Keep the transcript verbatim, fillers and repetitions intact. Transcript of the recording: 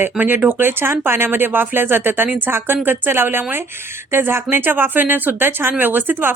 म्हणजे ढोकळे छान पाण्यामध्ये वाफल्या जातात आणि झाकण गच्च लावल्यामुळे त्या झाकण्याच्या वाफेने सुद्धा छान व्यवस्थित वाफ.